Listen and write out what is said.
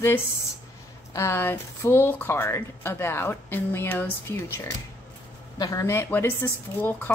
This Fool card about in Leo's future? The Hermit. What is this Fool card?